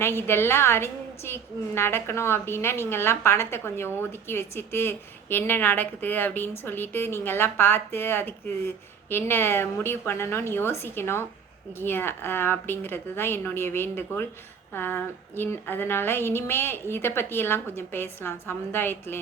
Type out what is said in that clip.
இதெல்லாம் அறிஞ்சு நடக்கணும் அப்படின்னா நீங்கள்லாம் பணத்தை கொஞ்சம் ஒதுக்கி வச்சுட்டு என்ன நடக்குது அப்படின்னு சொல்லிட்டு நீங்கள்லாம் பார்த்து அதுக்கு என்ன முடிவு பண்ணணும்னு யோசிக்கணும் அப்படிங்கிறது தான் என்னுடைய வேண்டுகோள். அதனால் இனிமே இதை பற்றியெல்லாம் கொஞ்சம் பேசலாம் சமுதாயத்தில்.